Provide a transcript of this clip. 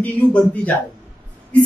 Continue बढ़ती जा रही है।